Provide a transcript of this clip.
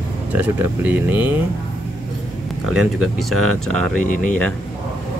Saya sudah beli ini. Kalian juga bisa cari ini ya.